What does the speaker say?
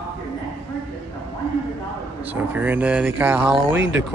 So if you're into any kind of Halloween decor,